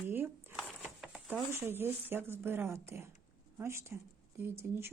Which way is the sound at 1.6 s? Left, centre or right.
Right.